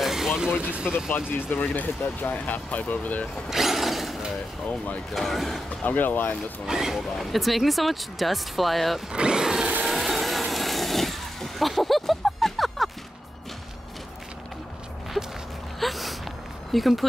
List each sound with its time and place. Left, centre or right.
0.0 s a sound: centre
1.1 s speech: left
3.4 s speech: centre
4.6 s speech: left
5.1 s speech: centre
5.9 s speech: left
6.6 s speech: centre
9.1 s speech: right
9.8 s vehicle: centre
15.8 s a sound: centre
16.7 s speech: centre